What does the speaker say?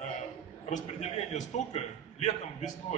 Распределение стока летом, весной.